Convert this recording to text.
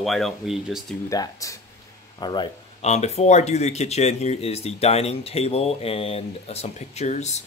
Why don't we just do that? All right. Before I do the kitchen, here is the dining table and some pictures.